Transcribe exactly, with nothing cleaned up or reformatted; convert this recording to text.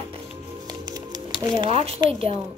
Which I actually don't.